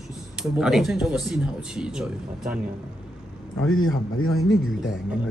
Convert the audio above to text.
佢冇講清楚個先後次序。真嘅。啊！呢啲係唔係呢個應該預訂嘅？